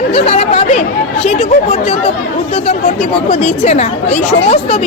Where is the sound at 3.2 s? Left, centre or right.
Left.